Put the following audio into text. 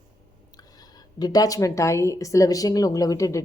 Detachment ஆகி சில விஷயங்கள் உங்களை விட்டு.